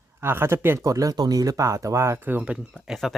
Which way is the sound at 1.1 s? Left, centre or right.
Right.